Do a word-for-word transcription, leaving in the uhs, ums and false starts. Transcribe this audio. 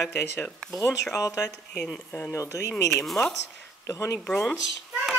Deze bronzer altijd in nul drie Medium Matte, de Honey Bronze.